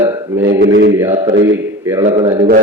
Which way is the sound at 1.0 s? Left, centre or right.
Centre.